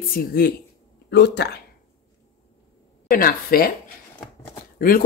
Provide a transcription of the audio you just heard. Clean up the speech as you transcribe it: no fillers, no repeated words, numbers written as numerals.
Retire lota. Ke n ap fè, lwil.